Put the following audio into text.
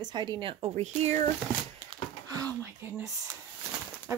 Is hiding out over here. Oh my goodness. I've